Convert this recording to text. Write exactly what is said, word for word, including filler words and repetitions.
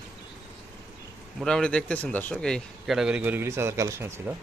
মোটামুটি দেখতেছেন দর্শক, এই ক্যাটাগরি গরুগুলি চাচার কালেকশন ছিল।